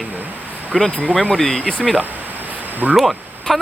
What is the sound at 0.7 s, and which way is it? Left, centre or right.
Speech, centre.